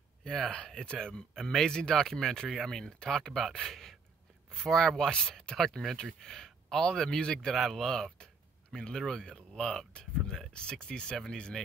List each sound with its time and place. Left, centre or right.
0.2 s speech: centre